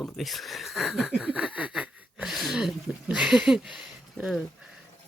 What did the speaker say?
Guys.